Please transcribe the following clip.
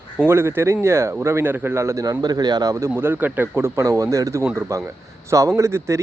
உங்களுக்கு தெரிஞ்ச உறவினர்கள் அல்லது நண்பர்கள் யாராவது முதல் கட்ட கொடுப்பனவு வந்து எடுத்துக்கொண்டிருப்பாங்க. ஸோ அவங்களுக்கு.